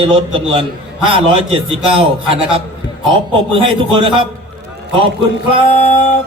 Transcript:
รถจำนวน 579 คันนะครับ ขอปรบมือให้ทุกคนนะครับ ขอบคุณครับ